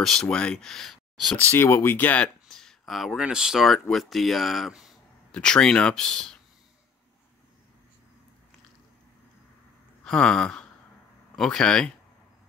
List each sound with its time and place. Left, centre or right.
0.0 s speech: centre
1.3 s speech: centre
1.6 s speech: left
2.4 s a sound: centre
3.2 s speech: centre
5.3 s speech: centre
10.0 s a sound: centre
11.3 s speech: centre